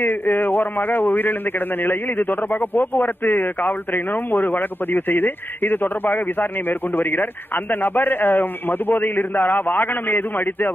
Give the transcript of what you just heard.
ஓரமாக உயிரிழந்து கிடந்த நிலையில் இது தொடர்பாக போக்குவரத்து காவல்துறையினரும் ஒரு வழக்கு பதிவு செய்து இது தொடர்பாக விசாரணை மேற்கொண்டு வருகிறார். அந்த நபர் மதுபோதையில் இருந்தாரா, வாகனம் ஏதும் அடித்து